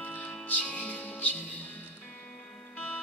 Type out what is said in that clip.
지금쯤.